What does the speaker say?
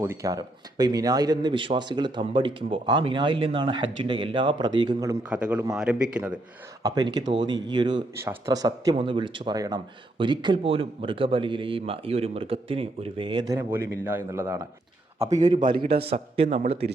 ചോദിക്കാറ്. അപ്പോൾ ഈ മിനായിൽ നിന്ന് വിശ്വാസികൾ തമ്പടിക്കുമ്പോൾ ആ മിനായിൽ നിന്നാണ് ഹജ്ജിന്റെ എല്ലാ പ്രതീകങ്ങളും കഥകളും ആരംഭിക്കുന്നത്. അപ്പോൾ എനിക്ക് തോന്നി ഈ ഒരു ശാസ്ത്ര സത്യം ഒന്ന് വിളിച്ചു പറയണം. ഒരിക്കൽ പോലും മൃഗബലിയിലെ ഈ ഒരു മൃഗത്തിന് ഒരു വേദന പോലും ഇല്ല എന്നുള്ളതാണ്. അപ്പോൾ ഈ ഒരു ബലിയുടെ സത്യം നമ്മൾ